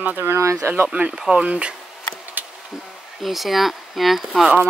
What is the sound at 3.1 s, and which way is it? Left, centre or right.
Speech, centre.